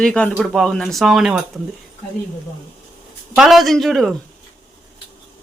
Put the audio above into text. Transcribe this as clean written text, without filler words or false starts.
శ్రీకాంత్ కూడా బాగుందని సోమనే వస్తుంది. పలావ్ తిని చూడు.